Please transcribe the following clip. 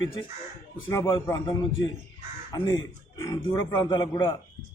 హుస్నాబాద్ ప్రాంతం నుంచి అన్ని దూర ప్రాంతాలకు కూడా.